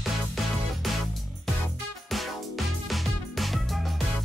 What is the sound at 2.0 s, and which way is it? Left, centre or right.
Music, centre.